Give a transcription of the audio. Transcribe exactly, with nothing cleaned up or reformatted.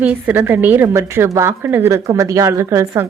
சிறந்த நேரம் என்று வாகன இறக்குமதியாளர்கள் சங்கம்.